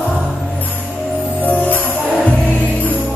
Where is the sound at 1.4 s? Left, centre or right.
Left.